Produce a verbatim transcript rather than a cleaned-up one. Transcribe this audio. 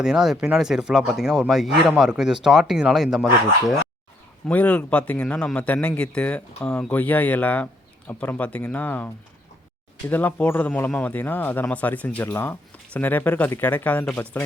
பார்த்தீங்கன்னா அது பின்னாடி சைடு ஃபுல்லாக பார்த்தீங்கன்னா ஒரு மாதிரி ஈரமாக இருக்கும். இது ஸ்டார்டிங்னால இந்த மாதிரி இருக்குது. முயல்களுக்கு பார்த்தீங்கன்னா நம்ம தென்னங்கீற்று, கொய்யா இலை, அப்புறம் பார்த்தீங்கன்னா இதெல்லாம் போடுறது மூலமாக பார்த்தீங்கன்னா அதை நம்ம சரி செஞ்சிடலாம். ஸோ நிறைய பேருக்கு அது கிடைக்காதுன்ற பட்சத்தில்.